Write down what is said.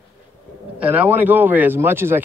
And I want to go over as much as I